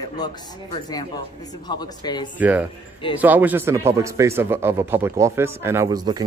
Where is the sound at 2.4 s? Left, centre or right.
Centre.